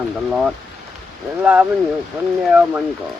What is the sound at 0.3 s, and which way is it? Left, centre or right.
Speech, centre.